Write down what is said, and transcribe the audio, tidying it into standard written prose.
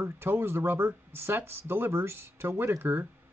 Toes the rubber, sets, delivers to Whitaker.